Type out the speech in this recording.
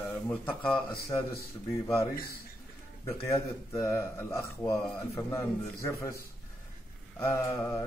الملتقى السادس بباريس بقيادة الأخ والفنان زيرفس.